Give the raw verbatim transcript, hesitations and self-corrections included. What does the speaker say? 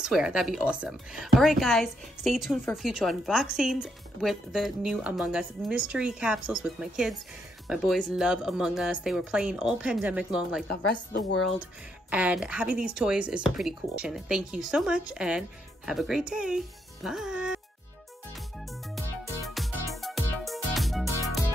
Swear, that'd be awesome. All right, guys, stay tuned for future unboxings with the new Among Us mystery capsules with my kids. My boys love Among Us. They were playing all pandemic long like the rest of the world, and having these toys is pretty cool. Thank you so much and have a great day. Bye.